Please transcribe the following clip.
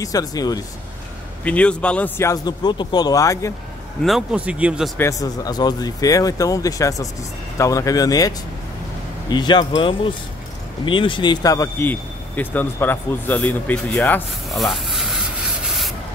Senhoras e senhores, pneus balanceados no protocolo Águia. Não conseguimos as peças, as rodas de ferro, então vamos deixar essas que estavam na caminhonete e já vamos. O menino chinês estava aqui testando os parafusos ali no peito de aço, olha lá.